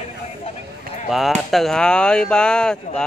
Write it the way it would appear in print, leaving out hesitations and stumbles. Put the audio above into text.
បាទទៅហើយបាទ។